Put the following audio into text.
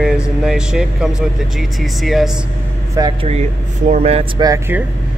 Is in nice shape. Comes with the GTCS factory floor mats back here.